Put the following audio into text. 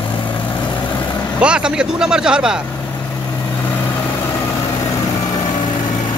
बस हमनी के 2 नंबर जहर बा।